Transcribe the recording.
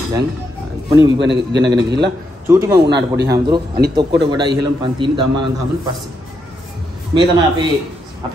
දැන් ඉක්මනින් ඉගෙනගෙන ගිහිල්ලා චූටිම වුණාට පොඩි හාමුදුරුවෝ අනිත් ඔක්කොට වඩා ඉහළම පන්ති ඉන්නේ ධම්මානන්ද හාමුදුරුවෝ පස්සේ. මේ තමයි අපේ.